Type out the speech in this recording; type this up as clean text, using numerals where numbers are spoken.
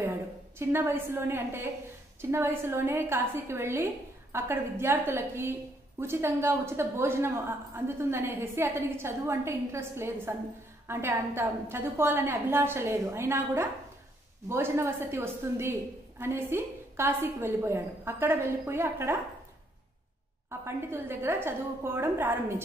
చిన్న వయసులోనే, అంటే చిన్న వయసులోనే కాశీకి వెళ్ళి అక్కడ విద్యార్థులకి ఉచితంగా ఉచిత భోజనం అందుతుందనేసి అతనికి చదువు అంటే ఇంట్రెస్ట్ లేదు, అంటే అంత చదువుకోవాలనే అభిలాష లేదు. అయినా కూడా భోజన వసతి వస్తుంది అనేసి కాశీకి వెళ్ళిపోయాడు. అక్కడ వెళ్ళిపోయి అక్కడ ఆ పండితుల దగ్గర చదువుకోవడం ప్రారంభించాడు.